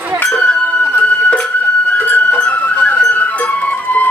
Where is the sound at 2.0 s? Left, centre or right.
Left.